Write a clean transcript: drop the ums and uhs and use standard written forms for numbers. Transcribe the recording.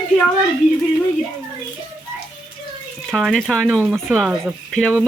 Pilavlar birbirine giriyor. Tane tane olması lazım. Pilavımız.